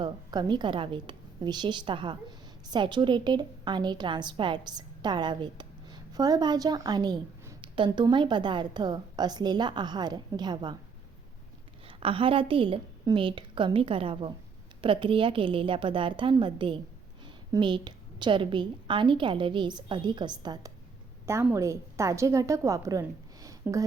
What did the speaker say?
कमी करावेत. विशेषतः सॅच्युरेटेड आणि ट्रान्सफॅट्स टाळावेत. फळभाज्या आणि तंतुमय पदार्थ असलेला आहार घ्यावा. आहारातील मीठ कमी करावं. प्रक्रिया केलेल्या पदार्थांमध्ये मीठ, चरबी आणि कॅलरीज अधिक असतात. त्यामुळे ताजे घटक वापरून.